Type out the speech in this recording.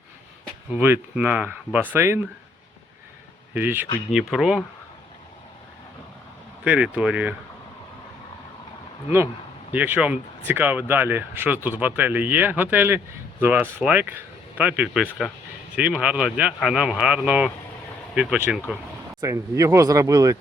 Вид на басейн, річку Дніпро, територію. Ну, якщо вам цікаво далі, що тут в готелі є, готелі, з вас лайк та підписка. Всім гарного дня, а нам гарного відпочинку. Його зробили.